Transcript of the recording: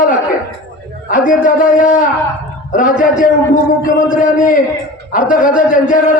लागते. अजितदादा या राज्याचे उपमुख्यमंत्री आणि अर्थ खातं त्यांच्याकडे.